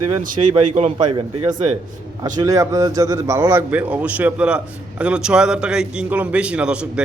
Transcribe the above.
দেবেন সেই বাই কলম পাইবেন, ঠিক আছে? আসলে আপনাদের যাদের ভালো লাগবে অবশ্যই আপনারা, আসলে 6000 টাকায় কিং কলম বেশি না দর্শক।